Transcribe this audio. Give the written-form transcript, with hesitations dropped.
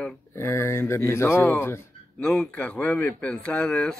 Indemnización. Y no, nunca fue mi pensar eso.